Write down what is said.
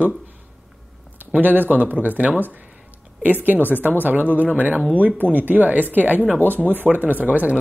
Muchas veces cuando procrastinamos es que nos estamos hablando de una manera muy punitiva. Es que hay una voz muy fuerte en nuestra cabeza que nos